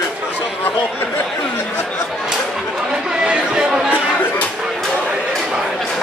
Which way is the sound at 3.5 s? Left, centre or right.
Centre.